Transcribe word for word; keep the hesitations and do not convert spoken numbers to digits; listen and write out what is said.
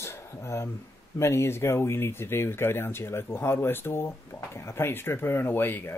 Um, many years ago, all you need to do is go down to your local hardware store, buy a can of paint stripper, and away you go.